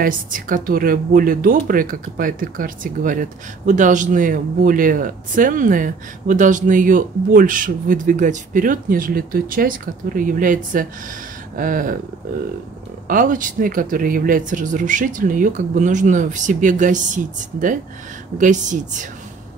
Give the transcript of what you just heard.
Часть, которая более добрая, как и по этой карте говорят, вы должны более ценная, вы должны ее больше выдвигать вперед, нежели ту часть, которая является алчной, которая является разрушительной, ее как бы нужно в себе гасить, да, гасить.